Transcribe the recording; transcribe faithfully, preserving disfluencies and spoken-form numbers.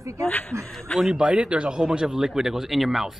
When you bite it, there's a whole bunch of liquid that goes in your mouth.